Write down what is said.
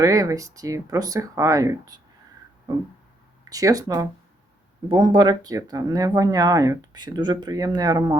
Поривисті, просихають. Чесно, бомба ракета, не воняють. Ще дуже приємний аромат.